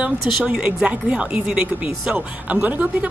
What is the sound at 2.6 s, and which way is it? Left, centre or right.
Speech, right.